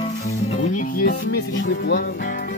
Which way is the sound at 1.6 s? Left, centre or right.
Left.